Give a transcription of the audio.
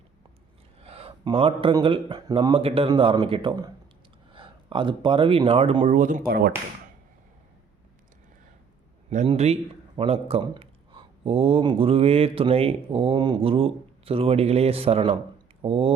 மாற்றங்கள் நம்ம கிட்ட இருந்து ஆரம்பிக்கட்டும், அது பரவி நாடு முழுவதும் பரவட்டும். நன்றி, வணக்கம். ஓம் குருவே துணை. ஓம் குரு திருவடிகளே சரணம். ஓம்.